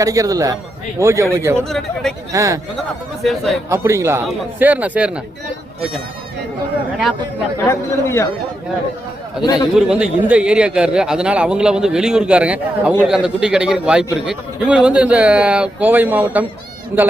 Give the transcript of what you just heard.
கிடைக்கிறது இல்ல. Okay okay. ஆ, அப்படிங்களா? சரிண்ணா சரிண்ணா, ஓகேண்ணா. அதுனா இவர் வந்து இந்த ஏரியாக்காரரு, அதனால அவங்கள வந்து வெளியூர்காரங்க, அவங்களுக்கு அந்த குட்டி கிடைக்கிறதுக்கு வாய்ப்பு இருக்கு. இவர் வந்து இந்த கோவை மாவட்டம் இந்த.